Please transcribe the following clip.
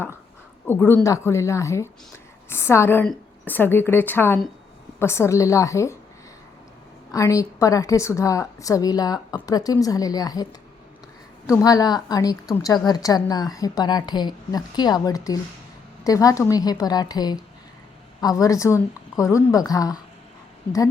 उघडून दाखवलेला आहे. सारण सगळीकडे छान पसरलेलं आहे आणि पराठेसुद्धा चवीला अप्रतिम झालेले आहेत. तुम्हाला आणि तुमच्या घरच्यांना हे पराठे नक्की आवडतील. तेव्हा तुम्ही हे पराठे आवर्जून करून बघा. धन्यवाद.